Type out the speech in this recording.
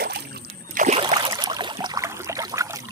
(no speech)